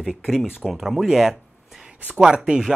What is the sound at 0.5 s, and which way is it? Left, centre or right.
Speech, centre.